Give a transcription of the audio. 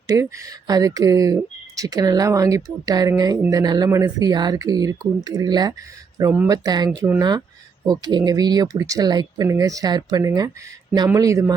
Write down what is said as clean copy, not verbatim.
அதுக்கு சிக்கனெல்லாம் வாங்கி போட்டாருங்க. இந்த நல்ல மனசு யாருக்கு இருக்குன்னு தெரியல. ரொம்ப தேங்க்யூண்ணா. ஓகே, எங்கள் வீடியோ பிடிச்சா லைக் பண்ணுங்கள், ஷேர் பண்ணுங்கள். நம்மளும் இது மாதிரி.